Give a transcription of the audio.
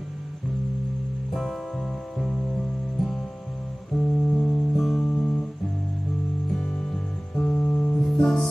The first